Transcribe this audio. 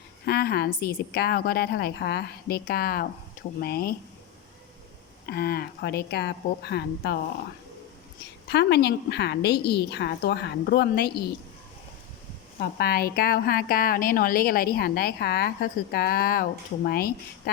5 หาร 49 ก็ได้เท่าไหร่คะ ได้ 9 ถูกไหม พอได้ 9 ปุ๊บหารต่อ ถ้ามันยังหารได้อีก หาตัวหารร่วมได้อีก ต่อไป 959 แน่นอนเลขอะไรที่หารได้คะ ก็คือ 9 ถูกไหม